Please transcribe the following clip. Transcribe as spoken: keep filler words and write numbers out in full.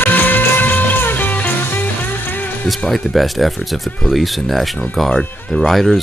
Despite the best efforts of the police and National Guard, the rioters